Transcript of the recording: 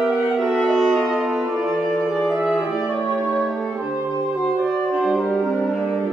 (no speech)